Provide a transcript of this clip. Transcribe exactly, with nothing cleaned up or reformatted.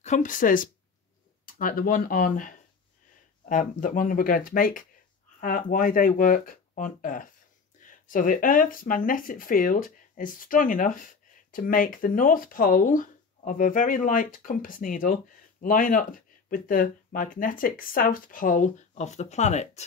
Compasses, like the one on um, the one we're going to make, uh, why they work on Earth. So the Earth's magnetic field is strong enough to make the North Pole of a very light compass needle line up with the magnetic South Pole of the planet.